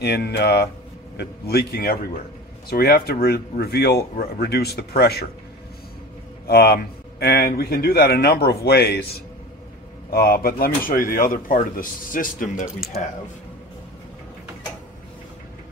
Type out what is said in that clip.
In it leaking everywhere. So we have to reduce the pressure. And we can do that a number of ways, but let me show you the other part of the system that we have.